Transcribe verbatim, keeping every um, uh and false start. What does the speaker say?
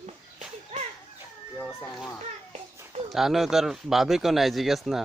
কি অবস্থা মামা? তানু তোর ভাবি কোনায় জিজ্ঞেস না।